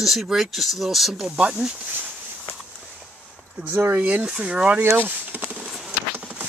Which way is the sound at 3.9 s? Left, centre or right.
Right.